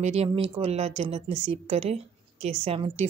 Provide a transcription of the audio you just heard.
मेरी अम्मी को अल्लाह जन्नत नसीब करे कि 70।